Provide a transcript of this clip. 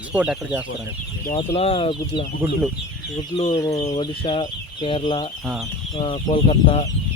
Export ఎక్కడ చేస్తారు? బాతుల, గుడ్ల? గుడ్లు. గుడ్లు ఒడిశా, కేరళ, కోల్కత్తా.